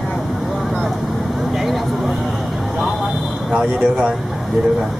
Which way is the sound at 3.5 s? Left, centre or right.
Centre.